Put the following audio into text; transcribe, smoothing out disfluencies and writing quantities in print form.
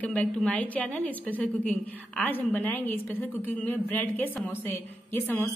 Welcome back to my channel special cooking. आज हम बनाएंगे स्पेशल कुकिंग में ब्रेड के समोसे। ये समोसे।